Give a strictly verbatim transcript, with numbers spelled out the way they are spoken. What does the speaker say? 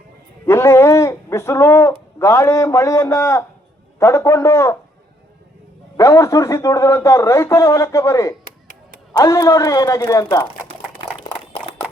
ಇಲ್ಲಿ ಬಿಸಿಲು, ಗಾಳಿ, ಮಳೆಯನ್ನ ತಡ್ಕೊಂಡು ಬೆವರು ಸುರಿಸಿ ದುಡಿದಿರುವಂತ ರೈತರ ಹೊಲಕ್ಕೆ ಬರ್ರಿ, ಅಲ್ಲಿ ನೋಡ್ರಿ ಏನಾಗಿದೆ ಅಂತ.